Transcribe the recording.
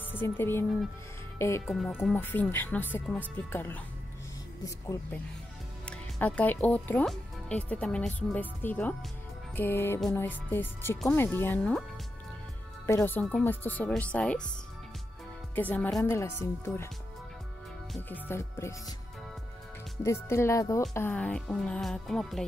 Se siente bien como fina, no sé cómo explicarlo. Disculpen. Acá hay otro. Este también es un vestido que, bueno, este es chico mediano, pero son como estos oversize que se amarran de la cintura. Aquí está el precio. De este lado hay una como playera.